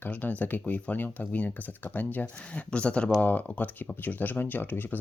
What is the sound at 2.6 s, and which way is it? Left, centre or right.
Speech, left.